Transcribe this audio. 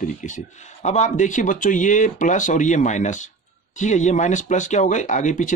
तरीके से। अब आप देखिए बच्चों, ये प्लस और ये माइनस, ठीक है, ये माइनस प्लस क्या हो गए, आगे पीछे।